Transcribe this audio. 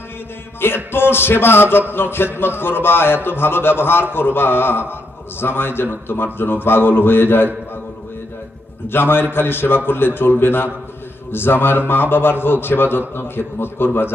এত সেবা যত্ন খেদমত করবা, এত ভালো ব্যবহার করবা, জামাই যেন তোমার জন্য পাগল হয়ে যায়। জামাইয়ের খালি সেবা করলে চলবে না, জামাইয়ের মা বাবার হোক সেবা যত্ন খেদমত করবা।